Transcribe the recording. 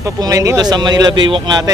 Pa po ngayon dito sa Manila Baywalk natin.